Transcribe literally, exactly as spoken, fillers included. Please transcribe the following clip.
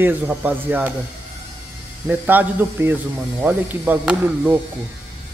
Peso, rapaziada. Metade do peso, mano. Olha que bagulho louco.